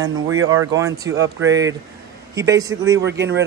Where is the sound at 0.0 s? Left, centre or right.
Right.